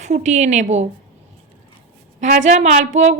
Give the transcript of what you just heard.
ফুটিয়ে নেব। ভাজা মালপোয়া।